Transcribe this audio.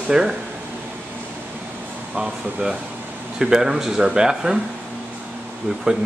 There, off of the two bedrooms is our bathroom. We put